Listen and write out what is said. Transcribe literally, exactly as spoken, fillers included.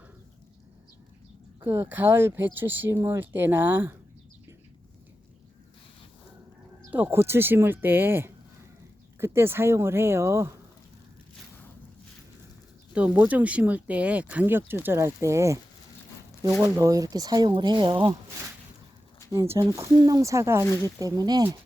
그 가을 배추 심을 때나 또 고추 심을 때 그때 사용을 해요. 또 모종 심을 때 간격 조절할 때 요걸로 이렇게 사용을 해요. 네, 저는 큰 농사가 아니기 때문에.